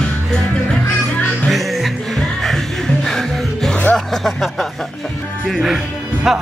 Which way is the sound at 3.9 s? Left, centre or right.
Centre.